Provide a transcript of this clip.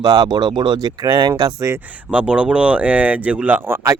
বা বড় বড় যে ক্র্যাঙ্ক আছে বা বড় বড় যেগুলা।